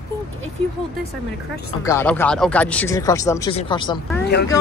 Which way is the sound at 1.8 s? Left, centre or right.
Centre.